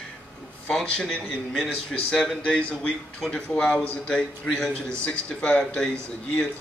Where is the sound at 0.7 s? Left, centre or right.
Centre.